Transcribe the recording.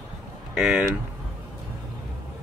And.